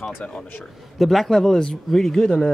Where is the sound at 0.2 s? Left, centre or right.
Left.